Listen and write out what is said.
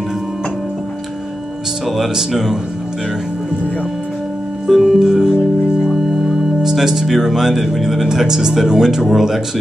There's still a lot of snow up there. And it's nice to be reminded when you live in Texas that a winter world actually